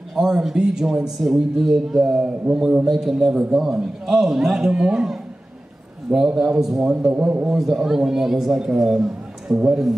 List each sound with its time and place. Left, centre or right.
0.1 s a man's voice: centre
2.9 s a man's voice: centre
7.1 s a man's voice: right
7.4 s a man's voice: centre
8.8 s a sound: centre